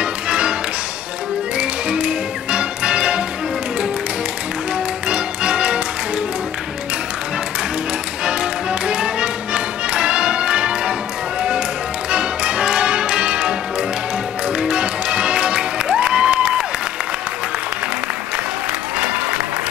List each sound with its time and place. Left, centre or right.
0.0 s music: right
1.6 s music: right
5.0 s music: right
8.3 s music: right
12.1 s music: right
18.9 s applause: right